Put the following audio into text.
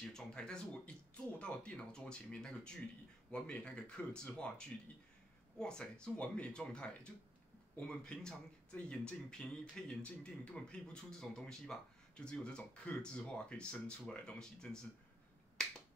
的状态，但是我一坐到电脑桌前面，那个距离完美，那个客制化距离，哇塞，是完美状态。就我们平常在眼镜便宜配眼镜店根本配不出这种东西吧，就只有这种客制化可以生出来的东西，真是。